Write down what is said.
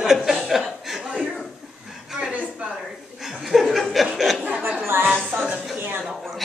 Well, your bread is butter. We have a glass on the piano where